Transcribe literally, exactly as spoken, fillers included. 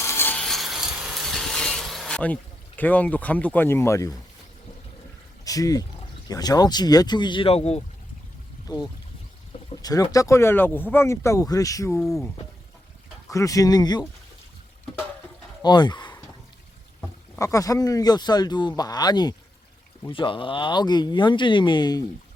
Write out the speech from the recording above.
아니, 개왕도 감독관님 말이오. 지 여적지 예초기지라고 또 저녁 짝거리 하려고 호박 입다고 그랬시오. 그럴 수 있는기요? 아휴, 아까 삼겹살도 많이 저기 현주님이.